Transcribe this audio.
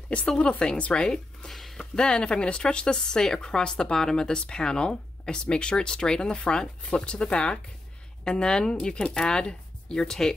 It's the little things, right? Then if I'm going to stretch this, say, across the bottom of this panel, I make sure it's straight on the front, flip to the back, and then you can add your tape.